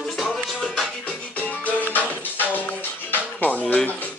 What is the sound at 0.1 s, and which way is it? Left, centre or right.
Music, centre.